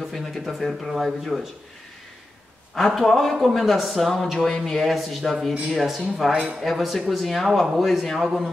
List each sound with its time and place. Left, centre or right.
0.1 s speech: centre
3.0 s speech: centre
6.3 s speech: centre
6.6 s speech: centre